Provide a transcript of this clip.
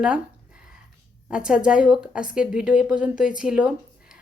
না। আচ্ছা, যাই হোক, আজকের ভিডিও এ পর্যন্তই ছিল।